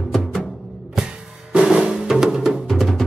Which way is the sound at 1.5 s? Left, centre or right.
Centre.